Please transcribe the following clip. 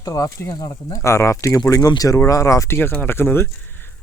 Rafting ഒക്കെ നടക്കുന്നത്. Rafting, Pulingome Cherupuzha rafting ഒക്കെ നടക്കുന്നത്.